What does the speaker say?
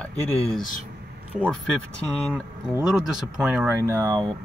It is 4:15. A little disappointed right now.